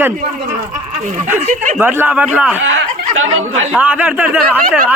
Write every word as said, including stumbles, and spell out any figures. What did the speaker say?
बदला बदला. हा, धर धर धर, हात धर.